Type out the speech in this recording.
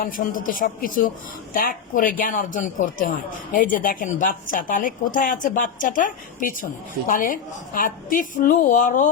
সন্ততি সবকিছু ত্যাগ করে জ্ঞান অর্জন করতে হয়। এই যে দেখেন বাচ্চা, তাহলে কোথায় আছে বাচ্চাটা? পিছনে। তাহলে আতিফলু।